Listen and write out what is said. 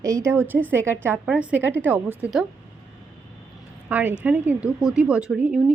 এইটা হচ্ছে চাঁদপাড়া সেকাটিতে অবস্থিত। আর এখানে কিন্তু প্রতি বছরই ইউনিক।